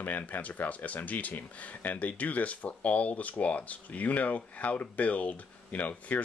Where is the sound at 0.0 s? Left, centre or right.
Left.